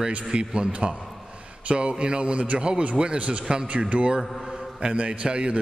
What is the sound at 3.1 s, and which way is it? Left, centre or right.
Speech, right.